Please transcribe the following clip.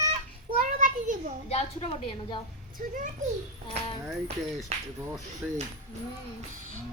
বড় বাটি দিব। যাও, ছোট বাটি এনো, যাও। ছোট বাটি। হ্যাঁ। এই টেস্ট রস সেই। হুম।